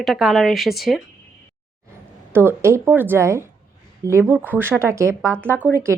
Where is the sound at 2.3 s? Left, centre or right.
Centre.